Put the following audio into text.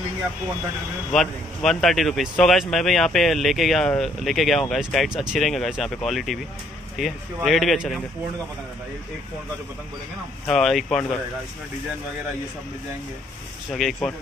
लेंगे आपको 130 rupees. 130 rupees. So guys मैं भी यहाँ पे लेके गया हूँ गाइस, काइट्स अच्छी रहेंगे गाइस यहाँ पे, क्वालिटी भी ठीक है, रेट भी अच्छे रहेंगे। पौंड का पतंग रहता है, एक पौंड का जो पतंग बोलेंगे ना, हाँ, एक पौंड का रहेगा। इसमें डिजाइन वगैरह ये सब मिल जाएंगे। अच्छा, एक पौंड।